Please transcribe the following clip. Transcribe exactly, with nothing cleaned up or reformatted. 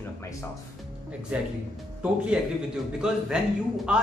Of myself. Exactly. Totally agree with you, because when you are